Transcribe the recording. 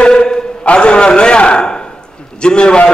आज एउटा नयाँ जिम्मेवारी।